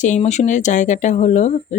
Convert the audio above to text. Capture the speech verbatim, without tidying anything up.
এই ইমোশনের জায়গাটা হলো।